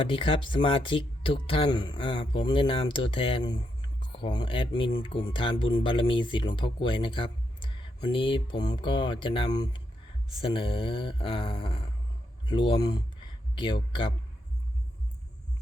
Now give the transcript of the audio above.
วัสดีครับสมาชิกทุกท่านผมในนามตัวแทนของแอดมินกลุ่มทานบุญบารมีศิษย์หลวงพ่อกวยนะครับ วันนี้ผมก็จะนำ เสนอ รวมเกี่ยวกับ